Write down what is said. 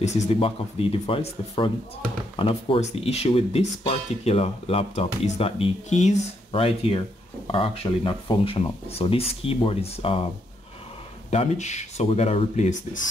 This is the back of the device, the front. And of course, the issue with this particular laptop is that the keys right here are actually not functional. So this keyboard is damaged, so we got to replace this.